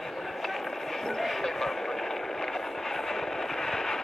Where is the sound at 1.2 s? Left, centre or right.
Centre.